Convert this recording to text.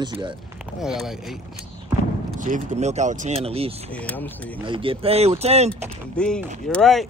You got? I got like 8. See if you can milk out 10 at least. Yeah, I'm see. You know, you get paid with 10. Indeed, you're right.